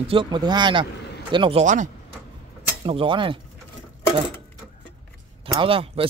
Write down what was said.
Trước. Mà thứ hai là cái nọc gió này, nọc gió này, đây, tháo ra vệ.